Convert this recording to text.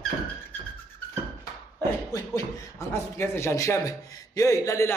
Hey, we, angazi ukuthi ngenze njani shembe. Hey, lalela.